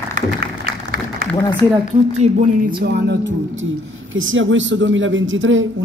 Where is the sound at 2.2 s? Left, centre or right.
Right.